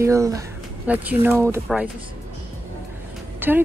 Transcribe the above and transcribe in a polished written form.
We'll let you know the prices. 30.